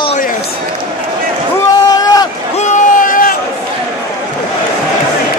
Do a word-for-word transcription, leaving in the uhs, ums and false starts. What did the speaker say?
Oh yes.